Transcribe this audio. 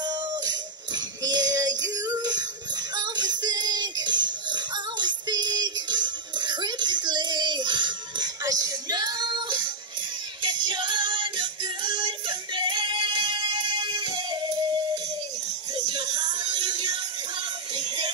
Yeah, you overthink, always speak cryptically. I should know that you're no good for me. 'Cause your heart and your company.